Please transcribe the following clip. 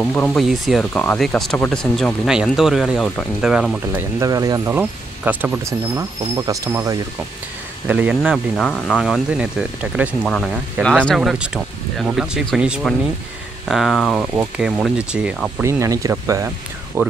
ரொம்ப ரொம்ப ஈஸியாக இருக்கும். அதே கஷ்டப்பட்டு செஞ்சோம் அப்படின்னா எந்த ஒரு வேலையாகட்டும், இந்த வேலை மட்டும் இல்லை, எந்த வேலையாக இருந்தாலும் கஷ்டப்பட்டு செஞ்சோம்னா ரொம்ப கஷ்டமாக தான் இருக்கும். இதில் என்ன அப்படின்னா, நாங்கள் வந்து நேற்று டெக்கரேஷன் பண்ணணுங்க, எல்லாமே முடிச்சிட்டோம். முடித்து ஃபினிஷ் பண்ணி ஓகே முடிஞ்சிச்சு அப்படின்னு நினைக்கிறப்ப ஒரு